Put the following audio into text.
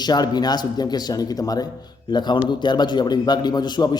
નિશાળ, ભીનાશ, ઉદ્યમ કે શ્રેણિકી તમારે લખાવાનું હતું. ત્યારબાદ જોઈએ આપણે વિભાગ ડીમાં જો શું આપ્યું.